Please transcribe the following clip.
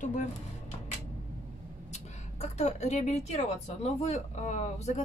Чтобы как-то реабилитироваться, но вы в